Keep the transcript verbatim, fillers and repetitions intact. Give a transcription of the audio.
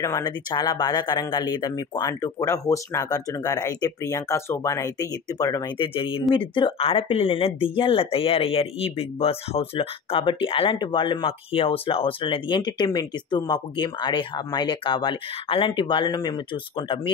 అన్నది చాలా బాధాకరంగా లేదా మీకు అంటూ కూడా హోస్ట్ నాగార్జున గారు అయితే ప్రియాంక శోభాన్ అయితే ఎత్తిపడడం అయితే జరిగింది. మీరిద్దరు ఆడపిల్లలైన దెయ్యాల్లా తయారయ్యారు ఈ బిగ్ బాస్ హౌస్లో. కాబట్టి అలాంటి వాళ్ళు మాకు ఈ హౌస్లో అవసరం లేదు. ఎంటర్టైన్మెంట్ ఇస్తూ మాకు గేమ్ ఆడే అమ్మాయిలే కావాలి. అలాంటి వాళ్ళను మేము చూసుకుంటాం.